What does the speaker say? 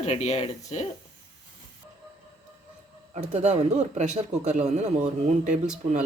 Ready ஆகிடுச்சு. அடுத்ததாக வந்து ஒரு ப்ரெஷர் குக்கரில் வந்து நம்ம ஒரு 3 டேபிள் ஸ்பூன்.